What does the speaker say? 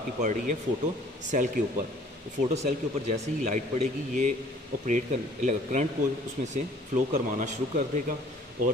पड़ रही है फोटो सेल के ऊपर। फोटो सेल के ऊपर जैसे ही लाइट पड़ेगी ये ऑपरेट कर करंट को उसमें से फ्लो करवाना शुरू कर देगा। और।